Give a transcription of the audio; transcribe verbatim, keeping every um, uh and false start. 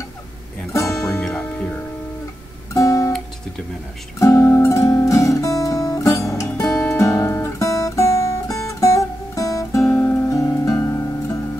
And I'll bring it up here to the diminished.